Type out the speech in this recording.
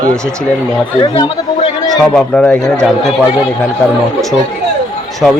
এসেছিলেন মহাপ্রভু, সব আপনারা এখানে জানতে পারবেন। এখানকার মৎস্য সবই।